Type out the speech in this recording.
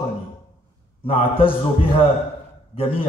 نعتز بها جميعا.